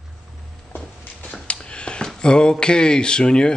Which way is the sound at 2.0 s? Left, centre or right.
Left.